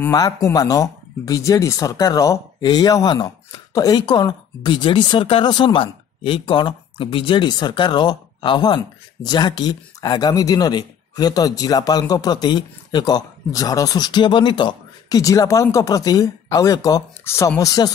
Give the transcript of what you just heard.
ମାକୁ ମାନ, ବିଜେଡି ସରକାରର ଏହି ଆହ୍ୱାନ। ତ ଏଇ କ'ଣ ବିଜେଡି ସରକାରର ସମ୍ମାନ? ଏଇ କ'ଣ ବିଜେଡି ସରକାରର ଆହ୍ୱାନ, ଯାହାକି ଆଗାମୀ ଦିନରେ ହୁଏତ ଜିଲ୍ଲାପାଳଙ୍କ ପ୍ରତି ଏକ ଝଡ଼ ସୃଷ୍ଟି ହେବନି ତ, କି ଜିଲ୍ଲାପାଳଙ୍କ ପ୍ରତି ଆଉ ଏକ ସମସ୍ୟା?